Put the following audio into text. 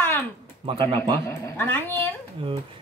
Makan apa? Makan angin.